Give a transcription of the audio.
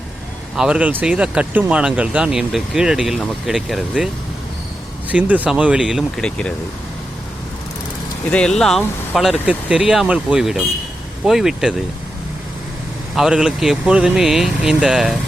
அவர்கள் செய்த கட்டுமானங்கள் தான் இன்று கீழடியில் நமக்கு கிடைக்கிறது, சிந்து சமவெளியிலும் கிடைக்கிறது. இதையெல்லாம் பலருக்கு தெரியாமல் போய்விட்டது. அவர்களுக்கு எப்பொழுதுமே இந்த